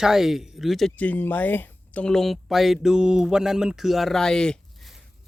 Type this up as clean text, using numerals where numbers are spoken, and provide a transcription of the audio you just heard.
ช่หรือจะจริงไหม ต้องลงไปดูว่านั้นมันคืออะไร